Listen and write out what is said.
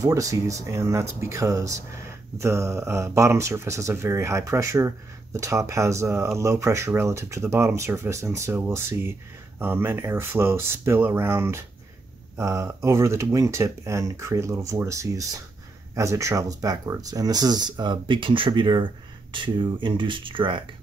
Vortices, and that's because the bottom surface has a very high pressure, the top has a low pressure relative to the bottom surface, and so we'll see an airflow spill around over the wingtip and create little vortices as it travels backwards. And this is a big contributor to induced drag.